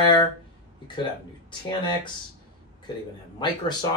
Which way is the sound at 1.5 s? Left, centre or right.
Centre.